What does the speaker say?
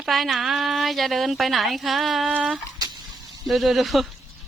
ไปไหน จะเดินไปไหนคะ ดูดูดู